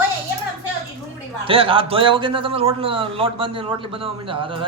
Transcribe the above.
એમનેમ છે હજી ડુંગળી વાળા. ઠીક, હાથ ધોયા વગરના તમે રોટલો લોટ બાંધીને રોટલી બનાવવા માંડ્યા. અરે.